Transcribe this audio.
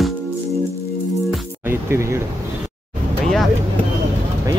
भाई इतनी भीड़। भैया।